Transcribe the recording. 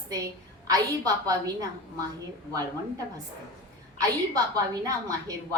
आई बापाविना माहेर वाळवंट भासते. आई बापाविना माहेर.